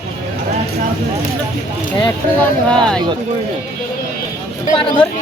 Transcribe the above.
ভাই।